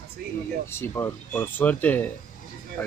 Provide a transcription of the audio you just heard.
Y sí, por suerte.